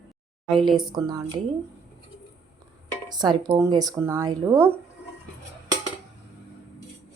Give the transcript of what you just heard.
Oil వేసుకుందాం అండి. సరిపోంగా వేసుకుందాం ఆయిలు.